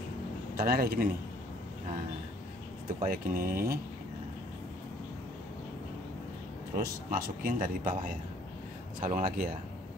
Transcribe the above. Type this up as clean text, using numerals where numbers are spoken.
Caranya kayak gini nih. Nah, itu kayak gini. Terus masukin dari bawah ya. Salung lagi ya.